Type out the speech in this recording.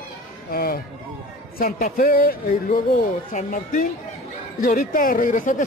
Santa Fe y luego San Martín. Y ahorita regresando.